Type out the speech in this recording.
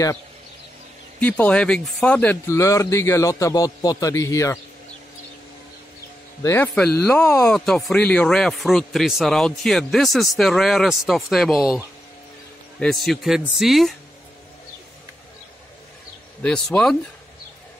Yeah, people having fun and learning a lot about botany here. They have a lot of really rare fruit trees around here. This is the rarest of them all. As you can see, this one.